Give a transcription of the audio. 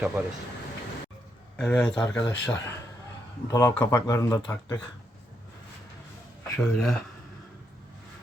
Yaparız. Evet arkadaşlar. Dolap kapaklarını da taktık. Şöyle.